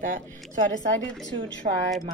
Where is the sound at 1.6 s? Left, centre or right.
Right.